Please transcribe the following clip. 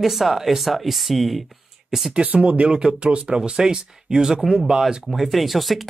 Esse texto modelo que eu trouxe para vocês e usa como base, como referência. Eu sei que